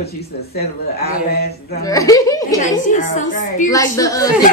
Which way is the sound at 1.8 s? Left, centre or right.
Centre.